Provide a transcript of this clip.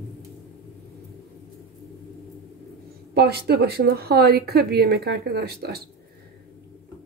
Başlı başına harika bir yemek arkadaşlar.